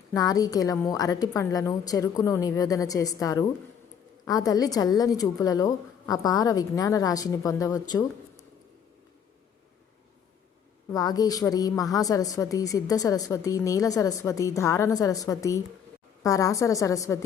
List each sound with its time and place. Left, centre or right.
0.1 s a woman's voice: centre
10.9 s a woman's voice: centre